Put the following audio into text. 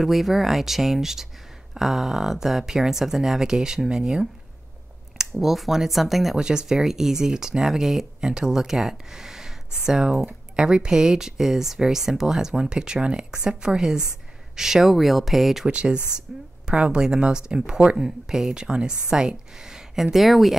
Woodweaver, I changed the appearance of the navigation menu. Wolf wanted something that was just very easy to navigate and to look at. So every page is very simple, has one picture on it, except for his show reel page, which is probably the most important page on his site. And there we